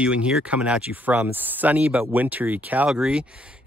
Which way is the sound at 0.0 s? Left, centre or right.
Right.